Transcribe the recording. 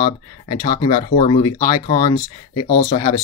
And talking about horror movie icons. They also have a